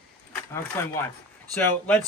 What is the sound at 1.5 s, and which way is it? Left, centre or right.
Speech, centre.